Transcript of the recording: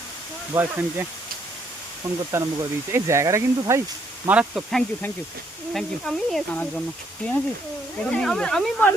বয়ফ্রেন্ডকে ফোন করতে আরম্ভ করে দিয়েছে। এই জায়গাটা কিন্তু ভাই মারাত্মক। Thank you, thank you, thank you আমি নিয়ে আনার জন্য। তুই এনেছিস? এটা নিয়ে নিবো। আমি।